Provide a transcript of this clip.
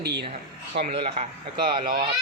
ดีนะครับเพราะมันลดราคา แล้วก็ล้อครับ